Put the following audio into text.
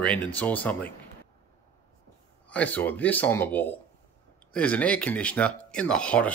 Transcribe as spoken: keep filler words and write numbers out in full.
End and saw something. I saw this on the wall. There's an air conditioner in the hottest